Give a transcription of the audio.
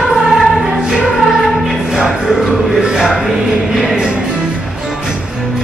It's got groove, it's got meaning.